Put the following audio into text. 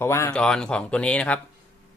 ราะว่าวงจรของตัวนี้นะครับ